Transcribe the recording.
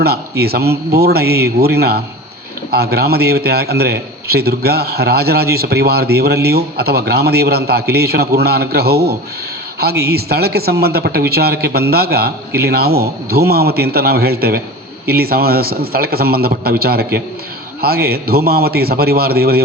ಈ ಸಂಪೂರ್ಣ ಈ ಊರಿನ ಆ ಗ್ರಾಮ ದೇವತೆ ಅಂದರೆ ಶ್ರೀ ದುರ್ಗಾ ರಾಜರಾಜೇಶ್ವರ ಪರಿವಾರ ದೇವರಲ್ಲಿಯೂ ಅಥವಾ ಗ್ರಾಮ ದೇವರಂಥ ಅಖಿಲೇಶ್ವರ ಪೂರ್ಣ ಅನುಗ್ರಹವು. ಹಾಗೆ ಈ ಸ್ಥಳಕ್ಕೆ ಸಂಬಂಧಪಟ್ಟ ವಿಚಾರಕ್ಕೆ ಬಂದಾಗ ಇಲ್ಲಿ ನಾವು ಧೂಮಾವತಿ ಅಂತ ನಾವು ಹೇಳ್ತೇವೆ ಇಲ್ಲಿ ಸ್ಥಳಕ್ಕೆ ಸಂಬಂಧಪಟ್ಟ ವಿಚಾರಕ್ಕೆ. ಹಾಗೆ ಧೂಮಾವತಿ ಸಪರಿವಾರ.